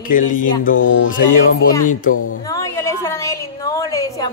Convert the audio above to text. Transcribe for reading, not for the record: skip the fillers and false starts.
Qué lindo, se llevan bonito. No, yo le decía a la Nayeli, no, le decía,